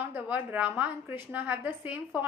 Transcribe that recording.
The word Rama and Krishna have the same font.